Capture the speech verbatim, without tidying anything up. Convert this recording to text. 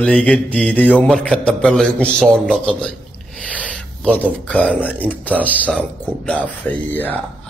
Layga diiday oo marka dambe laygu soo noqday. Qodobkaana intaasaan ku dhaafayaa.